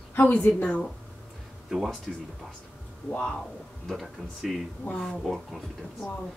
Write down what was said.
How is it now? The worst is in the past. Wow. That I can say with all confidence. Wow.